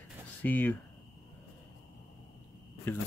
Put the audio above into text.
See if the